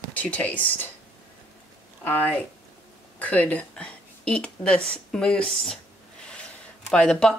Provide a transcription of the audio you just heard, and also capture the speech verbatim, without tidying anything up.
To taste. I could eat this mousse by the bucket.